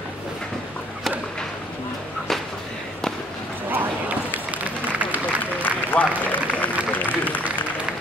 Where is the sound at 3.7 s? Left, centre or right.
Right.